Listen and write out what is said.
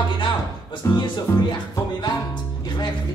Genau, was die so früh von mir wollen. Ich merke, wie